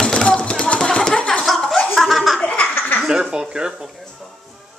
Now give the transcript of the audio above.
Careful, careful. Careful.